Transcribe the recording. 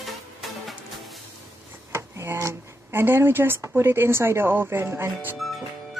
Ayan. And then we just put it inside the oven and